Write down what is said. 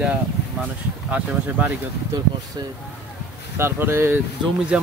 মানুষ আশেপাশে বাড়ি ঘর করছে, তারপরে জমি।